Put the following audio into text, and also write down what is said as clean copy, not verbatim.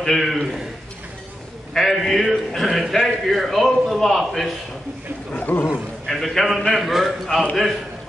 To have you take your oath of office and become a member of this.